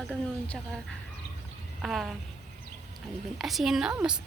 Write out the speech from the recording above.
Ganun, tsaka, ano yun, asin, oh, mas